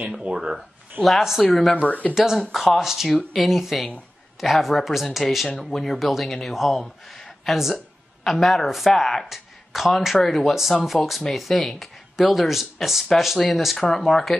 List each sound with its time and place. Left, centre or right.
0.2 s speech: centre
1.0 s speech: centre
1.8 s speech: left
2.1 s speech: centre